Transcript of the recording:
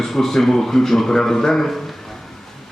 Зв'язку з цим було включено в порядок денний.